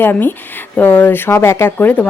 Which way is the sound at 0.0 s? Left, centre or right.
Left.